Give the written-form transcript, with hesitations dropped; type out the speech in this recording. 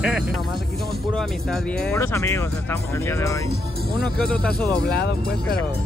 Nomás aquí somos puro amistad, bien. Puros amigos estamos el día de hoy. Uno que otro tazo doblado, pues, pero...